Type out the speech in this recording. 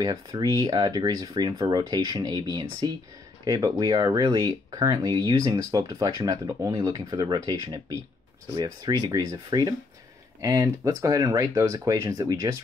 We have 3 degrees of freedom for rotation A, B, and C. Okay, but we are really currently using the slope deflection method only looking for the rotation at B. So we have 3 degrees of freedom. And let's go ahead and write those equations that we just